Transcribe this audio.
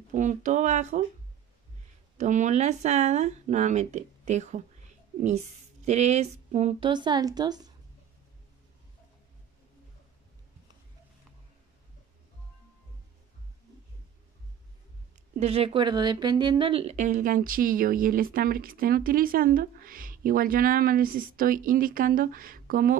Punto bajo, tomo lazada, nuevamente tejo mis 3 puntos altos. Les recuerdo, dependiendo el ganchillo y el estambre que estén utilizando, igual yo nada más les estoy indicando cómo